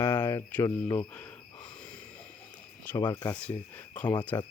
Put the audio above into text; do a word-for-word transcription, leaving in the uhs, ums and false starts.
জন্য সবার কাছে ক্ষমা চাচ্ছি।